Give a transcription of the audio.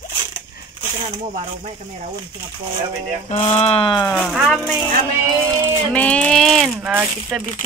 Kita kena nemu baru mai kami raun Singapura. Ah. Amin. Amin. Amin. Ah, kita bisi.